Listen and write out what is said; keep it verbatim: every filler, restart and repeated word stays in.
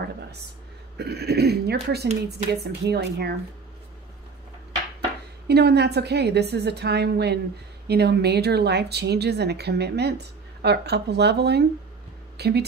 Of us. Your person needs to get some healing here. You know, and that's okay. This is a time when, you know, major life changes and a commitment or up leveling can be